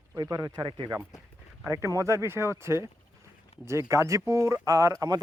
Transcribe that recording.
ওই পারে হচ্ছে আরেকটি গ্রাম। আরেকটি মজার বিষয় হচ্ছে যে গাজীপুর আর আমাদের।